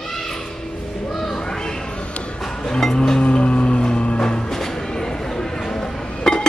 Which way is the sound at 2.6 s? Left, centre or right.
Left.